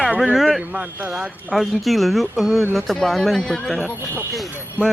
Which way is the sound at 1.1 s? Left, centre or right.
Centre.